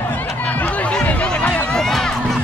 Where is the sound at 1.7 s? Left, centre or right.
Centre.